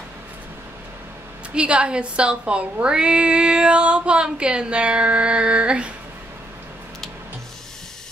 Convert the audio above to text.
He got himself a real pumpkin there.